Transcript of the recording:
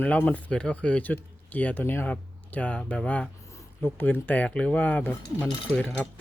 แล้วมันฝืดก็คือชุดเกียร์ตัวนี้นะครับ จะแบบว่า ลูกปืนแตกหรือว่าแบบมันฝืดนะครับ